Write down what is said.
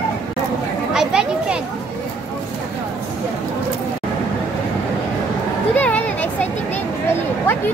I bet you can. Today I had an exciting day in Valley. What do you